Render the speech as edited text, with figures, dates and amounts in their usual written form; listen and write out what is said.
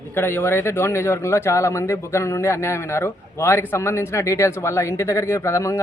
ఇక్కడ ఎవరైతే డోన్ నియోజకవర్గంలో చాలా మంది బుగ్గన నుండి అన్యాయమైనారు, వారికి సంబంధించిన డీటెయిల్స్ వల్ల ఇంటి దగ్గరికి ప్రథమంగా.